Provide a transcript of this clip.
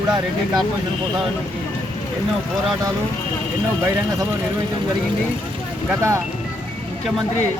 కూడా రెడ్డి కార్పొరేషన్ కోసం ఎన్నో పోరాటాలు, ఎన్నో బహిరంగ సభలు నిర్వహించడం జరిగింది. గత ముఖ్యమంత్రి